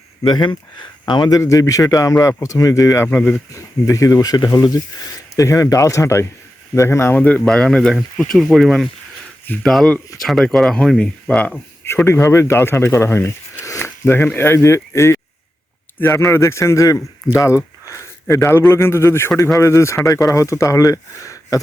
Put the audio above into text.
দেখেন, আমাদের যে বিষয়টা আমরা প্রথমে যে আপনাদের দেখিয়ে দেবো সেটা হলো যে এখানে ডাল ছাঁটাই। দেখেন আমাদের বাগানে দেখেন প্রচুর পরিমাণ ডাল ছাঁটাই করা হয়নি বা সঠিকভাবে ডাল ছাঁটাই করা হয়নি। দেখেন এই যে আপনারা দেখছেন যে ডাল, এই ডালগুলো কিন্তু যদি সঠিকভাবে যদি ছাঁটাই করা হতো তাহলে এত।